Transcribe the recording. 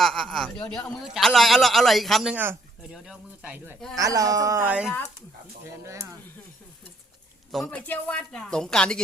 เดี๋ยวเอามือจับ อร่อยอร่อยอร่อยอีกคำหนึ่งอ่ะ เดี๋ยวเอามือใส่ด้วย อร่อย ครับ เรียนด้วยฮะ สง ไปเที่ยววัดอ่ะ สงกรานต์ที่กิน